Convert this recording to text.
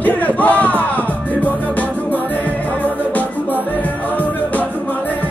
ဖြစ်တယ်ကွာ။ ဒီဘောကဘာတူမလဲ၊ ဘာဘာဘာတူမလဲ၊ အော်ဘာတူမလဲ။